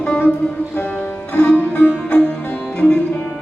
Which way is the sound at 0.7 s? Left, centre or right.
Left.